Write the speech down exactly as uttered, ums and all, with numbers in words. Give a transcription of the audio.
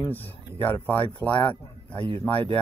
You got a five flat. I use my adapter.